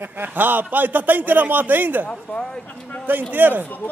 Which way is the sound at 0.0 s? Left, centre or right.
Right.